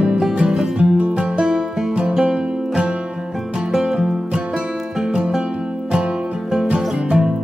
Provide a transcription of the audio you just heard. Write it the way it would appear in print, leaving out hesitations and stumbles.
(no speech)